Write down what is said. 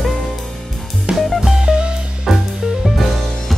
(no speech)